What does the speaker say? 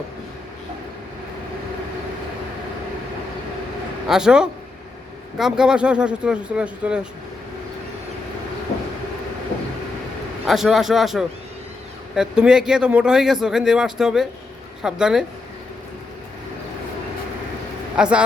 আসো, কাম কাম, আসো আসো আসো, চলে আসো চলে আসো চলে আসো, আসো আসো আসো। তুমি কি এত মোটা হয়ে গেছো? ওখান দিয়ে আসতে হবে সাবধানে। আচ্ছা।